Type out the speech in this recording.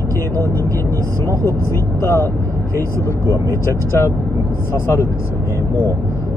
系の人間にスマホ、ツイッター、フェイスブックはめちゃくちゃ刺さるんですよね。もう。